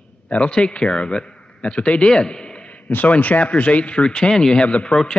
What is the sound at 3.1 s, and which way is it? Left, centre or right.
A man's voice, left.